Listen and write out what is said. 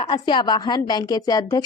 असे आवाहन बँकेचे अध्यक्ष.